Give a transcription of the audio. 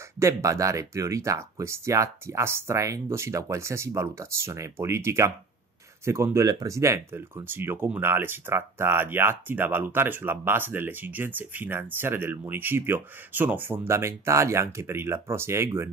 debba dare priorità a questi atti astraendosi da qualsiasi valutazione politica. Secondo il presidente del Consiglio Comunale si tratta di atti da valutare sulla base delle esigenze finanziarie del municipio, sono fondamentali anche per il proseguio e